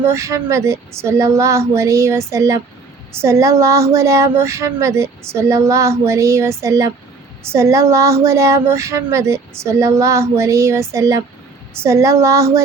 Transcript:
മുഹമ്മദ് സ്വല്ലല്ലാഹു അലൈഹി വസല്ലം. സ്വല്ലല്ലാഹു അലാ മുഹമ്മദ് സ്വല്ലല്ലാഹു അലൈഹി വസല്ലം. സ്വല്ലല്ലാഹു അലാ മുഹമ്മദ് സ്വല്ലല്ലാഹു അലൈഹി വസല്ലം. സ്വല്ലല്ലാഹു.